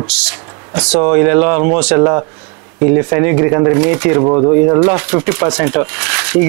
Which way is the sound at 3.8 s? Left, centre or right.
Centre.